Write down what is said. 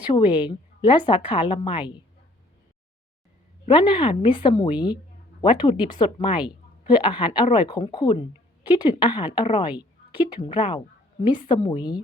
เฉวง และสาขาละไม ร้านอาหารมิสสมุย วัตถุดิบสดใหม่ เพื่ออาหารอร่อยของคุณ คิดถึงอาหารอร่อย คิดถึงเรา มิสสมุย